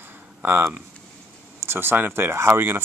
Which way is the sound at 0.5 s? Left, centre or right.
Right.